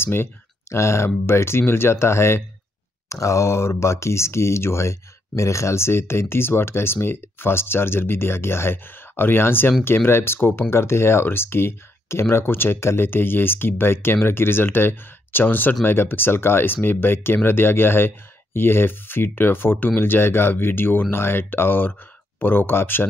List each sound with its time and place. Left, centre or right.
0.0 s speech: left